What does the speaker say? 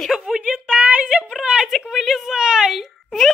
В унитазе, братик, вылезай!